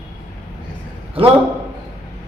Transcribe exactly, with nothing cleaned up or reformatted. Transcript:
Hello.